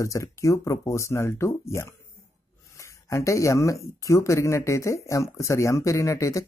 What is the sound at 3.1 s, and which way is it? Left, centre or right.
Speech, left.